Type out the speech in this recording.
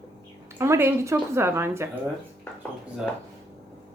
Ama rengi çok güzel bence. Evet. Çok güzel.